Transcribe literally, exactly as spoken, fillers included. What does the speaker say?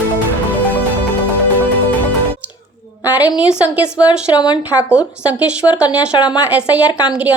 RM news, Sankeshwar, શ્રવણ ઠાકોર. સંકેશ્વર કન્યા શાળામાં SIR કામગીરી.